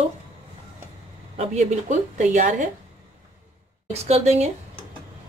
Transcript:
अब ये बिल्कुल तैयार है, मिक्स कर देंगे।